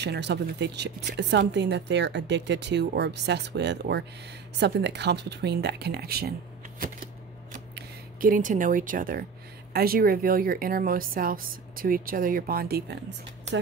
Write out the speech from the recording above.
Or something that they're addicted to or obsessed with, or something that comes between that connection. Getting to know each other. As you reveal your innermost selves to each other, your bond deepens. So I